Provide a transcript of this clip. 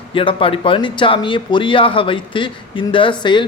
எடப்பாடி பழனிசாமியை பொறியாக வைத்து இந்த செயல்.